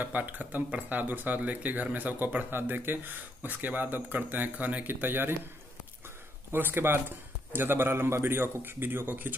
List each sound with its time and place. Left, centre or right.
0.0 s speech: right
6.5 s speech: right